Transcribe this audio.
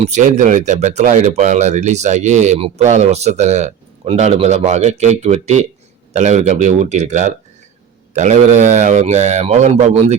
சேர்ந்து நடித்த பெத்தராயுடு படம் ரிலீஸ் ஆகி 30வது வருஷத்தை கொண்டாடும் விதமாக கேக் வெட்டி தலைவருக்கு அப்படியே ஊட்டியிருக்கிறார். தலைவர் அவங்க மோகன் பாபு வந்து.